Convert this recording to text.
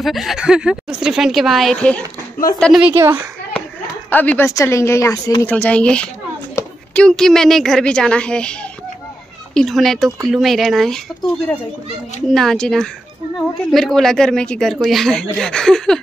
दूसरी फ्रेंड के वहाँ आए थे, तन्वी के वहाँ। अभी बस चलेंगे, यहाँ से निकल जाएंगे क्योंकि मैंने घर भी जाना है। इन्होंने तो कुल्लू में ही रहना है। तू भी रह जाए कुल्लू में। ना जी ना, मेरे को बोला घर में कि घर को जाना है।